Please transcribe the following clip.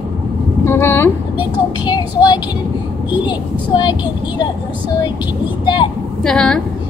A big old carrot so I can eat it, so I can eat it, so I can eat that.